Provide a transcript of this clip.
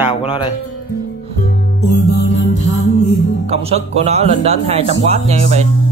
Sau của nó đây. Công suất của nó lên đến 200W nha quý vị.